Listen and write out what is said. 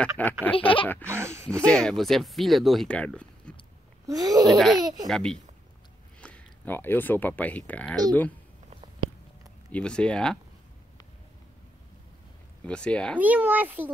Você é filha do Ricardo. E da Gabi. Ó, eu sou o papai Ricardo. E você é a? Você é a? Mimosinha.